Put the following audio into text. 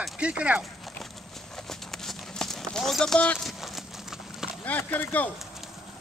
Kick it out. Hold the buck. Now it's gonna go.